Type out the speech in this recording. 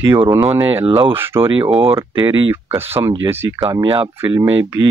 थी और उन्होंने लव स्टोरी और तेरी कसम जैसी कामयाब फिल्में भी।